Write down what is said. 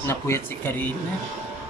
Napuyat si Karina.